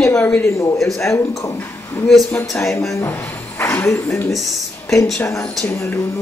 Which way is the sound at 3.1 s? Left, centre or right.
Left.